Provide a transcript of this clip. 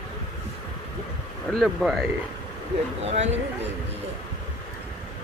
अरे भाई। Good morning.